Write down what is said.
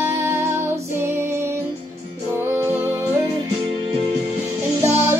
Thousand more. And all